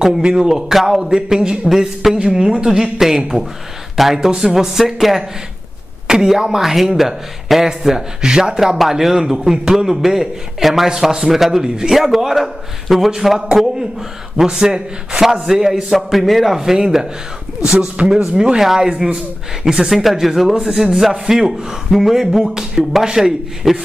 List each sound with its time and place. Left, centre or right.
0.2 s a man's voice: centre
8.5 s a man's voice: centre
14.3 s a man's voice: centre
17.6 s a man's voice: right
18.6 s a man's voice: centre
22.5 s a man's voice: centre